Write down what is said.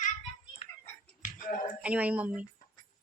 आणि माझी मम्मी.